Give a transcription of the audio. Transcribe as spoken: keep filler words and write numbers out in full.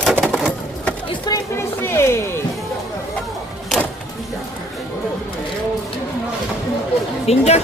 Extreme finish. 닌자.